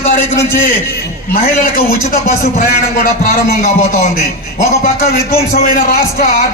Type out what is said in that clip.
తారీఖు నుంచి మహిళలకు ఉచిత బస్సు ప్రయాణం కూడా ప్రారంభం కాబోతా ఉంది. ఒక పక్క విధ్వంసమైన రాష్ట్ర.